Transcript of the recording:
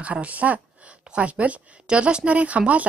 Анхаарууллаа. Тухайлбал, жолооч нарын хамгаалалт.